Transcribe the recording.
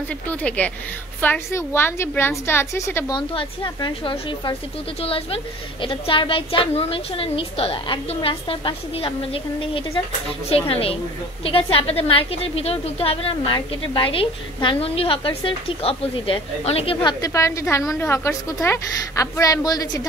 2 থেকে ফার্সি 1 যে ব্রাঞ্চটা আছে সেটা বন্ধ আছে, আপনারা সরাসরি ফার্সি 2-তে চলে আসবেন। এটা 4x4 নূর ম্যানশনের নিচতলা, একদম রাস্তার পাশে দিয়ে আপনারা যেখান দিয়ে হেঁটে যান সেখানেই, ঠিক আছে। আপনাদের মার্কেটের ভিতরে ঢুকতে হবে না, মার্কেটের বাইরেই ধানমন্ডি হকার্সের ঠিক অপোজিটে। অনেকে ভাবতে পারেন যে ধানমন্ডি হকার্স কোথায়, আপনারা আমি বলে দিচ্ছি।